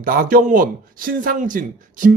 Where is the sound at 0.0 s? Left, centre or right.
Right.